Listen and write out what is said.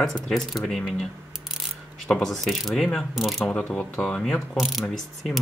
Отрезки времени. Чтобы засечь время, нужно вот эту вот метку навести.